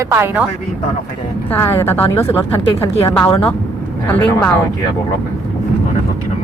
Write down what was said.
ไปเนาะ ค่อยวิ่งตอนออกไฟแดง ใช่แต่ตอนนี้รู้สึกรถคันเกียร์เบาแล้วเนาะ คันเร่งเบา เกียร์บวกลบนะตอนนั้นต้องกินน้ำ